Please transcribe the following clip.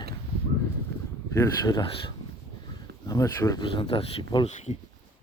Pierwszy raz na meczu reprezentacji Polski.